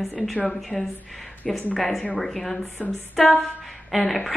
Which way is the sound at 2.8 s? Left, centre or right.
Left.